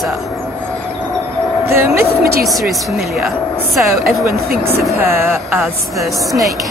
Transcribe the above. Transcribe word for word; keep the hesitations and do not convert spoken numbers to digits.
The myth of Medusa is familiar, so everyone thinks of her as the snake.